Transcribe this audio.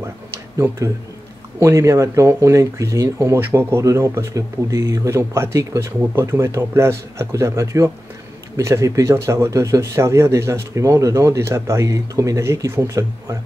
Voilà. Donc on est bien maintenant, on a une cuisine, on mange pas encore dedans parce que pour des raisons pratiques, parce qu'on ne veut pas tout mettre en place à cause de la peinture, mais ça fait plaisir de se servir des instruments dedans, des appareils électroménagers qui fonctionnent. Voilà.